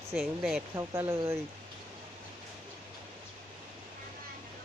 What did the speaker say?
แสงแดดเขาก็เลย